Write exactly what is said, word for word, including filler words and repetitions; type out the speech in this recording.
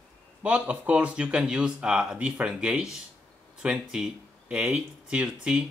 But of course you can use a, a different gauge, twenty-eight, thirty.